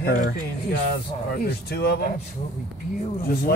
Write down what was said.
Hemipene guys, there's two of them. Absolutely beautiful. Just like